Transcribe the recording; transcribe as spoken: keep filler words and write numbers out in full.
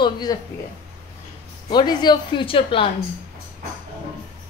हो भी सकती है। What is your future plan?